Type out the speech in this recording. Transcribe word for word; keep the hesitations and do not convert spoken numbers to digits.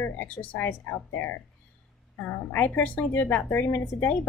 Exercise out there. Um, I personally do about thirty minutes a day.